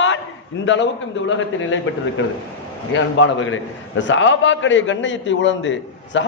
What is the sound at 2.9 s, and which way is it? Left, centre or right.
A man's voice, left.